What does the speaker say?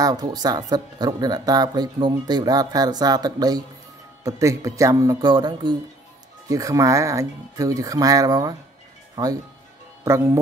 វត្ថុស័ក្តិសិទ្ធិ រុក្ខអ្នកតាព្រៃភ្នំ ទេវតាថែរក្សាទឹកដីប្រទេសប្រចាំនគរហ្នឹង គឺជាខ្មែរ អញធ្វើជាខ្មែរហ្មងហើយប្រឹង។